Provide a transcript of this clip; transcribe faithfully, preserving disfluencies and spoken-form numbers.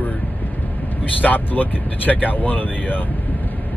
Were, we stopped to look at, to check out one of the uh,